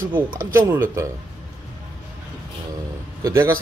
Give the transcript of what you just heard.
보고 깜짝 놀랐다. 야. 그러니까 내가.